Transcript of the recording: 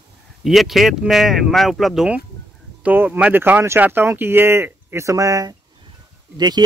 ये खेत में मैं उपलब्ध हूँ, तो मैं दिखाना चाहता हूँ कि ये इस समय देखिए।